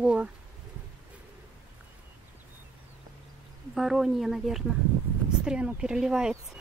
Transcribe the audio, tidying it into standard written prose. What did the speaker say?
О, воронье, наверное. Стрену переливается.